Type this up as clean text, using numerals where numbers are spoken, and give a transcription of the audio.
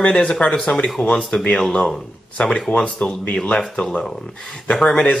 Hermit is a card of somebody who wants to be alone, somebody who wants to be left alone. The Hermit is